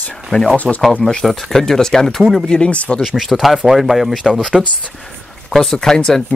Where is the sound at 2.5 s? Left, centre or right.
Left.